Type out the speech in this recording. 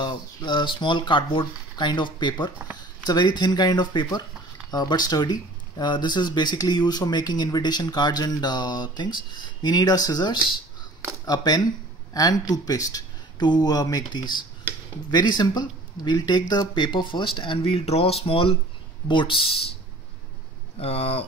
A small cardboard kind of paper. It's a very thin kind of paper, but sturdy. This is basically used for making invitation cards and things. We need our scissors, a pen and toothpaste to make these. Very simple. We'll take the paper first and we'll draw small boats.